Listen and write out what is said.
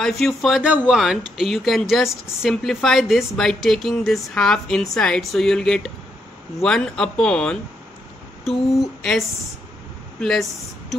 If you further want, you can just simplify this by taking this half inside. So you'll get 1 upon 2s plus